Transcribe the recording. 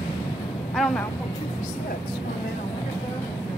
I don't know. 2 for 6.